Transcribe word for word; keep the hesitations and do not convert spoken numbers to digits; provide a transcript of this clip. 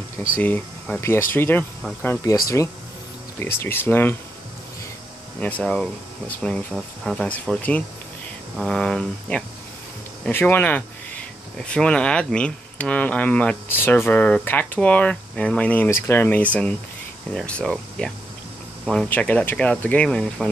You can see my P S three there, my current P S three, it's P S three Slim. Yes, I was playing Final Fantasy fourteen. Um, yeah. And if you wanna, if you wanna add me, um, I'm at server Cactuar, and my name is Claire Mason in there. So yeah, wanna check it out, check out the game, and if you wanna